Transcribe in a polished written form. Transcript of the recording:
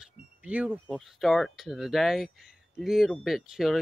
Beautiful start to the day. Little bit chilly.